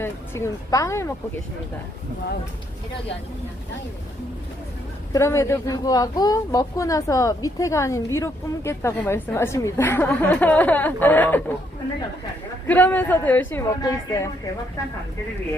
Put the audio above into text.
지금 빵을 먹고 계십니다. 체력이 아주 그냥 땅이 된. 그럼에도 불구하고 먹고 나서 밑에가 아닌 위로 뿜겠다고 말씀하십니다. 그러면서도 열심히 먹고 있어요.